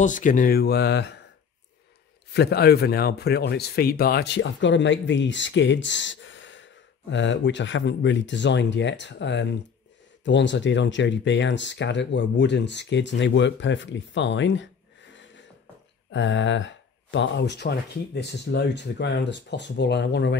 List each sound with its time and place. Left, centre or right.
0.0 s speech: left
2.3 s speech: left